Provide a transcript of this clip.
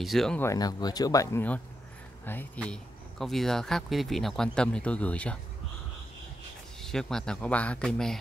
Dưỡng gọi là vừa chữa bệnh luôn. Đấy, thì có video khác quý vị nào quan tâm thì tôi gửi cho. Trước mặt là có ba cây me.